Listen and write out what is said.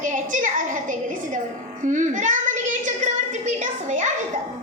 ಹೆಚ್ಚಿನ ಅರ್ಹತೆ ಗಳಿಸಿದವನು. ರಾಮನಿಗೆ ಚಕ್ರವರ್ತಿ ಪೀಠ ಸ್ವಯಾರ್ಜಿತ.